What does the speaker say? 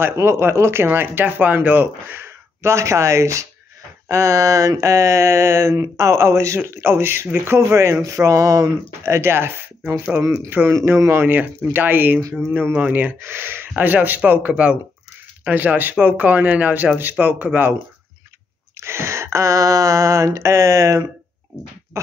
Looking like death wound up, black eyes, and I was recovering from a death, from pneumonia, from dying from pneumonia, as I've spoke about, as I've spoke on and as I've spoke about. And I